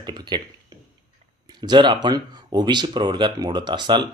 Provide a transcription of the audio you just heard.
Certificate. जर आपण OBC प्रवर्गात मोडत असाल.